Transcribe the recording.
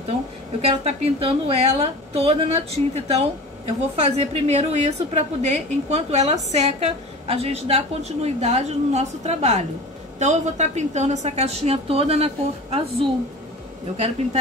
Então, eu quero tá pintando ela toda na tinta. Então, eu vou fazer primeiro isso pra poder, enquanto ela seca, a gente dá continuidade no nosso trabalho. Então, eu vou tá pintando essa caixinha toda na cor azul. Eu quero pintar